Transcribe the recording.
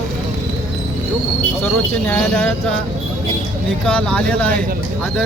सर्वोच्च न्यायालयाचा निकाल आलेला आहे. आदर.